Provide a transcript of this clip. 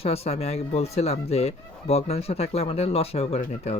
আছে, আমি আগে বলছিলাম যে ভগ্নাংশ থাকলে আমাদের লসাগু করে নিতে হবে।